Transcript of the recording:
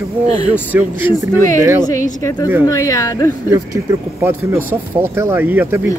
Eu vou ver o seu, deixa eu imprimir o dela. Ele, gente, que é todo noiado. E eu fiquei preocupado, falei, meu, só falta ela ir. Até brinquei.